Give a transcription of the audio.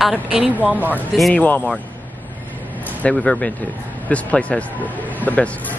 Out of any Walmart. Any Walmart that we've ever been to. This place has the best.